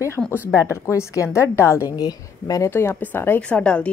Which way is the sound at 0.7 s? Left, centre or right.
Left.